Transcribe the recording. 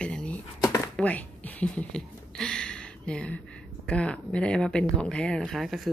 เป็นอันนี้ เว้ย เนี่ยก็ไม่ได้มาเป็นของแท้นะคะ ก็คือ